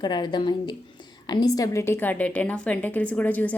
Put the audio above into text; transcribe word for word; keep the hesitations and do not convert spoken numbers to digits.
ఇక్కడ అర్థమైంది. అన్ని స్టెబిలిటీ కార్డే. Ten of pentacles కూడా చూసారు.